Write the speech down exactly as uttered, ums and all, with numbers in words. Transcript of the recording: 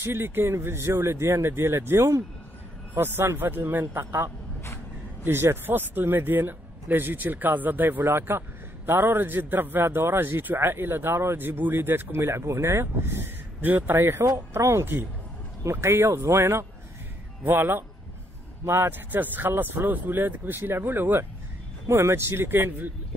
الشيء اللي كاين في الجولة ديالنا ديال هاد اليوم، خصوصا في هاد المنطقة اللي جات في وسط المدينة. لا جيتي لكازا ضيف ولا هكا ضروري تجي تضرب فيها دوره، جيتو عائلة ضروري تجيبوا وليداتكم يلعبوا هنايا، تجيو تريحوا tranquille، نقية وزوينه. voilà، ما تحتاج تخلص فلوس ولادك باش يلعبوا لا والو. المهم هادشي اللي كاين في.